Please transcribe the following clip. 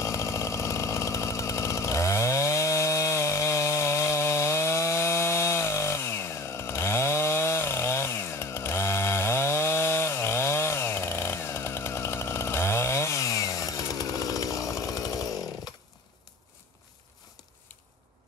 (no speech)